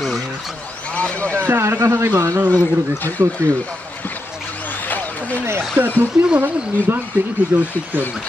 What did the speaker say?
さあ、荒川さんが今穴のところで先頭中。さあ、時山さんが2番手に浮上してきております。